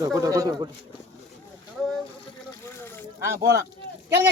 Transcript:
ஆ போலாம். கேளுங்க.